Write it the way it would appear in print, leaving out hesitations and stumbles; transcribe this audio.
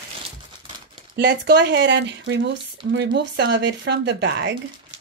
Let's go ahead and remove some of it from the bag.